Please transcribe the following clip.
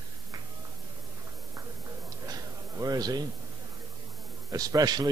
Where is he? Especially.